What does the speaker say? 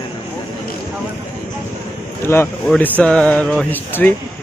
ହେଲା ଓଡ଼ିଶାର ହିଷ୍ଟ୍ରି।